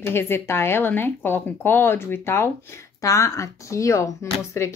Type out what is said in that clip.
Resetar ela, né? Coloca um código e tal, tá? Aqui, ó, não mostrei aqui.